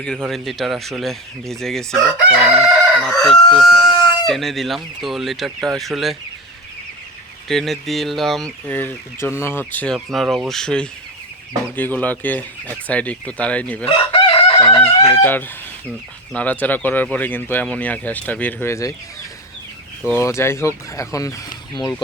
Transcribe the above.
মুরগির ঘরের লিটার আসলে ভিজে গেছিলো, তো আমি মাত্র একটু টেনে দিলাম। তো লিটারটা আসলে টেনে দিলাম, এর জন্য হচ্ছে আপনার অবশ্যই মুরগিগুলোকে এক সাইডে একটু তাড়াই নেবেন, কারণ লিটার নাড়াচাড়া করার পরে কিন্তু অ্যামোনিয়া গ্যাসটা বের হয়ে যায়। তো যাই হোক, এখন মূল।